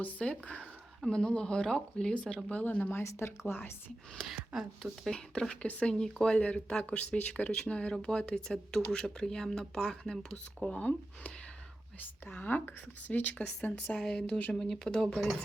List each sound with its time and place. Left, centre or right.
0.0 s speech: left
3.0 s speech: left
4.3 s speech: centre
5.1 s speech: centre
10.3 s speech: centre
12.4 s speech: left
14.5 s speech: centre